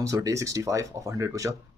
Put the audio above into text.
So day 65 of 100 push-up.